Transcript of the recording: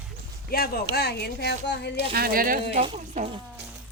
ย่าบอกว่าเห็นแพรวก็ให้เรียก อ่ะเดี๋ยวเดี๋ยว เลย stop stop.